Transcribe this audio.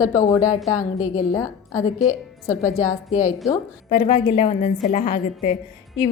ಸ್ವಲ್ಪ ಓಡಾಟ ಅಂಗಡಿಗೆಲ್ಲ, ಅದಕ್ಕೆ ಸ್ವಲ್ಪ ಜಾಸ್ತಿ ಆಯಿತು. ಪರವಾಗಿಲ್ಲ, ಒಂದೊಂದು ಸಲ ಆಗುತ್ತೆ. ಈ.